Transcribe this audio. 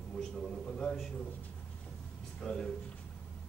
Мощного нападающего. Искали.